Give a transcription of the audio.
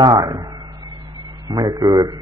ได้ ไม่เกิด